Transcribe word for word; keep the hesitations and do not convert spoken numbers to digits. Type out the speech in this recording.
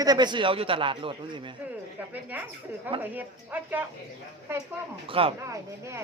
แต่ไปซื้อเอาอยู่ตลาดโลดจังซี่แหม คือก็เป็นหยังคือเขาก็เฮ็ดอ้อเจาะใส่ฟม ครับ น้อยแน่